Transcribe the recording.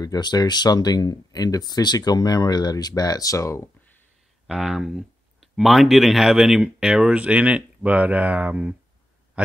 Because there's something in the physical memory that is bad. So mine didn't have any errors in it, but I